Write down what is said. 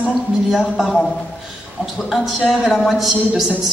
Milliards par an. Entre un tiers et la moitié de cette